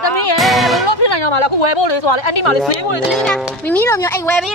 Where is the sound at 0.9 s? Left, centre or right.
Left.